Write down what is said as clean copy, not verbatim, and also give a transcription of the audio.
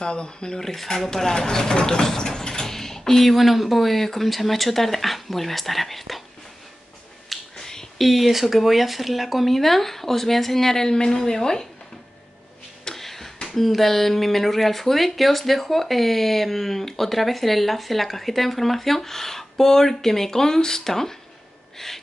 Me lo he rizado para las fotos. Y bueno, voy, como se me ha hecho tarde. Ah, vuelve a estar abierta. Y eso, que voy a hacer la comida. Os voy a enseñar el menú de hoy, del mi menú Real Foodie, que os dejo otra vez el enlace en la cajita de información, porque me consta